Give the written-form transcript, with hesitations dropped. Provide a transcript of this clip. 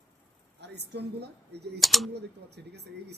আর স্টোনগুলো, এই যে স্টোনগুলো দেখতে পাচ্ছি, ঠিক আছে, এই।